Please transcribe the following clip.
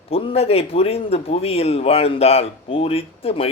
புன்னகை புரிந்து புவியில் வாழ்ந்தால் பூரித்து.